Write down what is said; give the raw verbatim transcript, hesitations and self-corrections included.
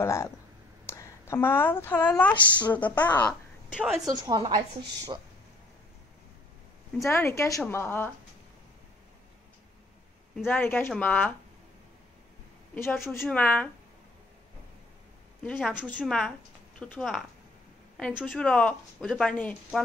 来了。他妈的，他来拉屎的吧？跳一次床拉一次屎。你在那里干什么？你在那里干什么？你是要出去吗？你是想出去吗？兔兔啊，那你出去喽，我就把你关。